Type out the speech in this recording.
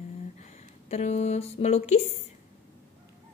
Terus melukis?